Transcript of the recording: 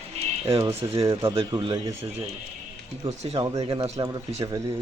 এ হচ্ছে যে তাদের খুব লেগেছে যে কি করছিস, আমাদের এখানে আসলে আমরা পিষে ফেলি।